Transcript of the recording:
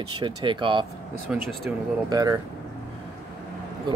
It should take off. This one's just doing a little better. A little